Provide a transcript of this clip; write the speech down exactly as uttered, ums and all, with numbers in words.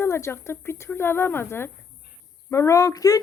Alacaktık, bir türlü alamadık. Merak.